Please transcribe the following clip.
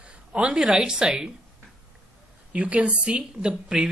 On the right side, you can see the